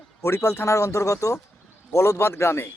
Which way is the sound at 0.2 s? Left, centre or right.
Left.